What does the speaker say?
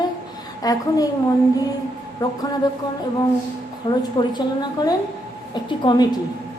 এখন এই মন্দির রক্ষণাবেক্ষণ এবং খরচ পরিচালনা করেন একটি কমিটি।